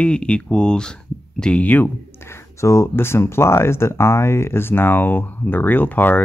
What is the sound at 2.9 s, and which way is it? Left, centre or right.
Speech, left.